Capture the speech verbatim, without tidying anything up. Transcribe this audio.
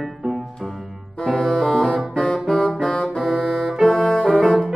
(no speech)